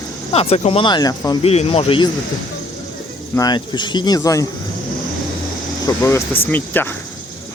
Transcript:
А, це комунальний автомобіль, він може їздити навіть в пішохідній зоні, щоб вивезти сміття.